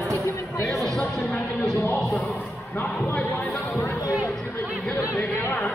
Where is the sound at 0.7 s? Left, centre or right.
Centre.